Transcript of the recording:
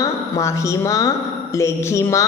മഹിമ, ലഘിമ.